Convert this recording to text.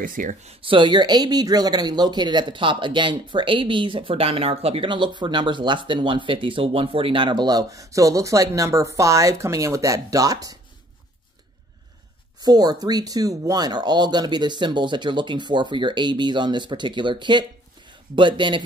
Here. So your AB drills are going to be located at the top. Again, for ABs for Diamond Art Club, you're going to look for numbers less than 150, so 149 or below. So it looks like number 5 coming in with that dot. 4, 3, 2, 1 are all going to be the symbols that you're looking for for your ABs on this particular kit. But then if